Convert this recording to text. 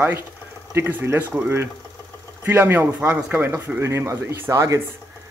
Reicht. Dickes Wilesco-Öl. Viele haben mich auch gefragt, was kann man denn noch für Öl nehmen? Also ich sage jetzt,